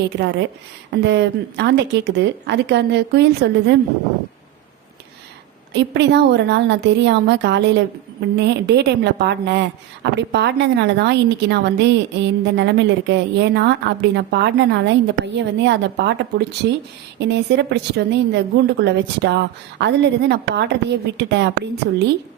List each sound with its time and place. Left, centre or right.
1.0 s a woman's voice: right
5.7 s a woman's voice: right